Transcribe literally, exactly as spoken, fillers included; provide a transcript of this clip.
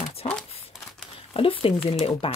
That off. I love things in little bags.